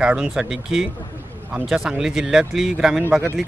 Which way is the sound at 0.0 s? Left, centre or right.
Centre.